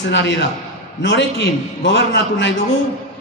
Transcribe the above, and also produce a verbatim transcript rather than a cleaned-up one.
Ari da. Norekin gobernatu nahi dugu?